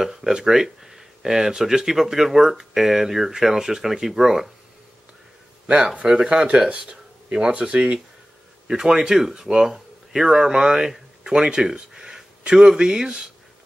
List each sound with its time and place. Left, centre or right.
0.0 s speech: centre
5.7 s speech: centre